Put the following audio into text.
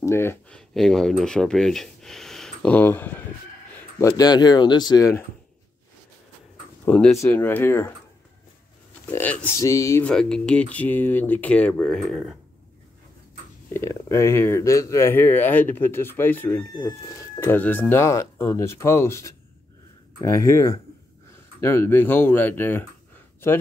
Nah, ain't gonna have no sharp edge. But down here on this end right here, let's see if I can get you in the camera here. Yeah, right here. This right here, I had to put this spacer in here because it's not on this post right here. There was a big hole right there. So I